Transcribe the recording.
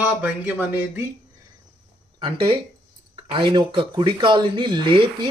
భంగిమ అనేది అంటే ఆయన ఒక కుడికాలిని లేపి.